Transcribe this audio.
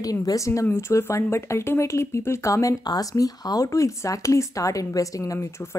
Invest in a mutual fund, but ultimately people come and ask me how to exactly start investing in a mutual fund.